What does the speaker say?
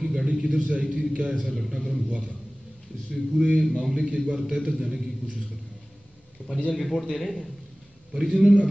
गाड़ी किधर से आई थी, क्या ऐसा घटनाक्रम हुआ था, इस पूरे मामले की एक बार तह तक जाने की कोशिश कर रहे हैं। तो परिजन रिपोर्ट दे रहे हैं क्या? परिजन।